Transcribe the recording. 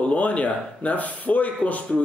Colônia, né, foi construída.